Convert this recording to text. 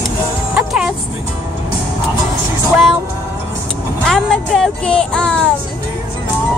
Okay. Well, I'm gonna go get.